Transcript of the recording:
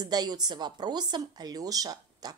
Задается вопросом Леша.